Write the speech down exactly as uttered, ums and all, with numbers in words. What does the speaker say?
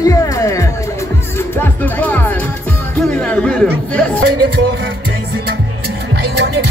Yeah, that's the vibe. Give me that rhythm. Let's For her. I want.